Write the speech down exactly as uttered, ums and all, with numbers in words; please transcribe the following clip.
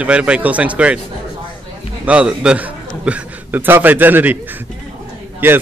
Divided by cosine squared. No, the, the, the top identity. Yes.